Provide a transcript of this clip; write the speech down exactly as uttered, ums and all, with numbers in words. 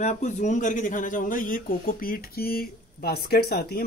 मैं आपको जूम करके दिखाना चाहूँगा, ये कोकोपीट की बास्केट्स आती हैं।